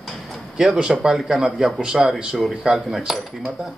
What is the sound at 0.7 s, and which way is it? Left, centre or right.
Speech, centre.